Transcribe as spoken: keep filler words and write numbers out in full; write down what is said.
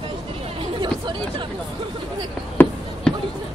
でもそれ言ったらもうできなくなる。